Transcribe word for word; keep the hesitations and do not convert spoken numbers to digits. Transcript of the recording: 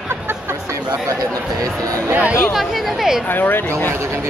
First game, Raph got hit in the face, and then Yeah, you got hit in the face. I already. Don't worry, they're gonna be.